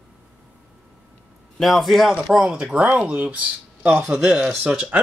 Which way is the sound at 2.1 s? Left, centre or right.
Centre.